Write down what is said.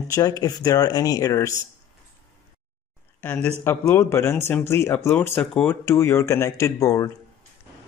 Check if there are any errors. And this upload button simply uploads the code to your connected board.